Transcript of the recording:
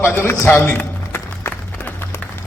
पाहिजे नाही, झाली.